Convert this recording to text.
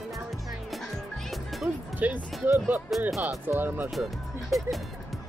Now we're trying to Food tastes good, but very hot, so I'm not sure.